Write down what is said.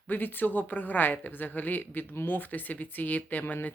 Ви від цього програєте, взагалі відмовтеся від цієї теми. Не.